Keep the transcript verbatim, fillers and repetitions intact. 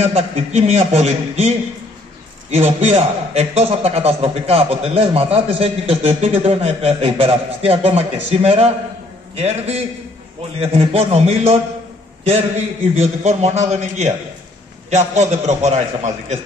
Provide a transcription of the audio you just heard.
Τακτική, μια πολιτική, η οποία εκτός από τα καταστροφικά αποτελέσματά της έχει και στο επίκεντρο να υπερασπιστεί ακόμα και σήμερα κέρδη πολυεθνικών ομίλων, κέρδη ιδιωτικών μονάδων υγείας. Και αυτό δεν προχωράει σε μαζικές.